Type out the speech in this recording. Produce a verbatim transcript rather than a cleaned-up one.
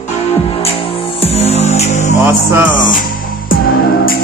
Awesome.